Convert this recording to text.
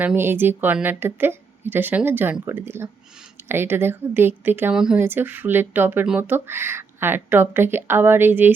আমি এই যে কর্নারটাতে এটার সঙ্গে জয়েন করে দিলাম। আর এটা দেখো দেখতে কেমন হয়েছে, ফুলের টপের মতো। আর টপটাকে আবার এই যে।